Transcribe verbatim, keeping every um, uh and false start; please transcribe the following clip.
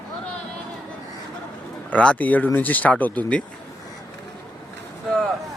రాత్రి ఏడు నుంచి స్టార్ట్ అవుతుంది.